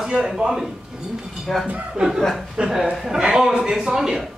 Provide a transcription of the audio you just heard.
And vomiting. And insomnia.